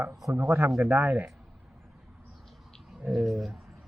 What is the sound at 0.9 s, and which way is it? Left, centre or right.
Speech, right.